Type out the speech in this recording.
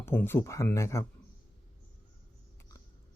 ผงสุพรรณนะครับ